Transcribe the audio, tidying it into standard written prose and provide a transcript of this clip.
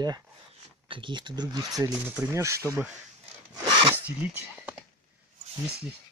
Для каких-то других целей. Например, чтобы постелить, если